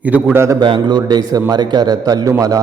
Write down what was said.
ഇതുകൂടാതെ ബാംഗ്ലൂർ ഡേയ്സ്, മരക്കാര്, തല്ലുമാല,